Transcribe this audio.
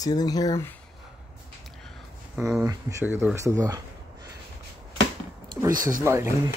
Ceiling here. Let me show you the rest of the recessed lighting.